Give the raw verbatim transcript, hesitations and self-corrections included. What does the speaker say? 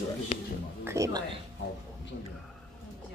可以吗？